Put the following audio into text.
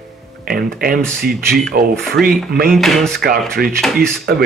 And MCG03 maintenance cartridge is available.